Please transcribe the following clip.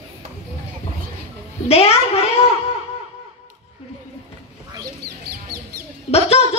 दयाल खड़े हो। बच्चों।